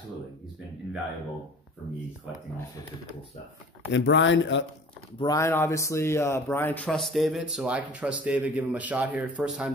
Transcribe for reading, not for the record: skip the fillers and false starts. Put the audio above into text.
Absolutely. He's been invaluable for me collecting all sorts of cool stuff. And Brian obviously, Brian trusts David, so I can trust David, give him a shot here. First time.